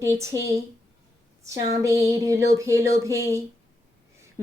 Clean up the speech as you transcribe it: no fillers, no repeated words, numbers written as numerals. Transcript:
উঠেছে চাঁদের লোভে লোভে।